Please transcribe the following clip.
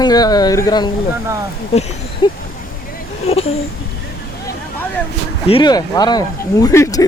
அங்க இருக்கிறானுங்கல்ல. இரு வரேன். மூடிட்டு.